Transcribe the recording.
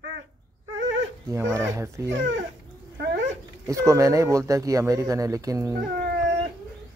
ये हमारा हैप्पी है। इसको मैं नहीं बोलता कि अमेरिकन है, लेकिन।